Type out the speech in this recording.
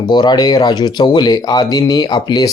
बोराडे, राजू चौगुले आदींनी आपले.